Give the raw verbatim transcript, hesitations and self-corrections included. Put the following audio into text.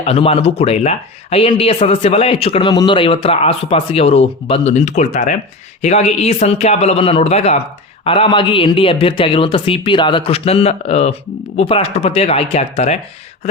ಅನುಮಾನವೂ ಕೂಡ ಇಲ್ಲ. I N D A ಸದಸ್ಯ ಬಲ ಹೆಚ್ಚು ಕಡಿಮೆ ಮುನ್ನೂರ ಐವತ್ತರ ಆಸುಪಾಸಿಗೆ ಅವರು ಬಂದು ನಿಂತ್ಕೊಳ್ತಾರೆ. ಹೀಗಾಗಿ ಈ ಸಂಖ್ಯಾಬಲವನ್ನು ನೋಡಿದಾಗ ಆರಾಮಾಗಿ N D A ಅಭ್ಯರ್ಥಿ ಆಗಿರುವಂಥ ಸಿ ಪಿ ರಾಧಾಕೃಷ್ಣನ್ ಆ, ಉಪರಾಷ್ಟ್ರಪತಿಯಾಗಿ ಆಯ್ಕೆ ಆಗ್ತಾರೆ.